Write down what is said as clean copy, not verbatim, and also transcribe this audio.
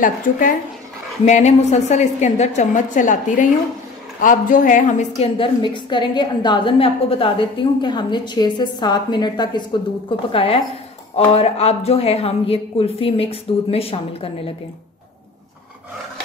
लग चुका है। मैंने मुसलसल इसके अंदर चम्मच चलाती रही हूँ। अब जो है हम इसके अंदर मिक्स करेंगे। अंदाज़न मैं आपको बता देती हूँ कि हमने 6 से 7 मिनट तक इसको दूध को पकाया है और अब जो है हम ये कुल्फ़ी मिक्स दूध में शामिल करने लगे।